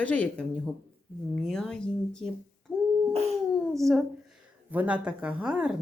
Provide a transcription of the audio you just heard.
Покажи, яке в нього м'ягеньке пузо. Вона така гарна.